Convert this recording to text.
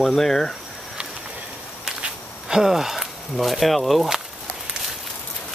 One there. My aloe.